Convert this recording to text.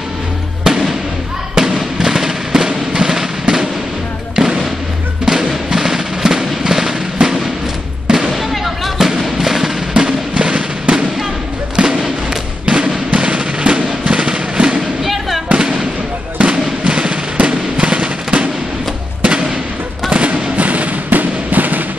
Izquierda.